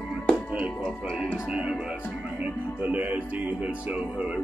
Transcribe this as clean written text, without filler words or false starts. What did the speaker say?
The last so.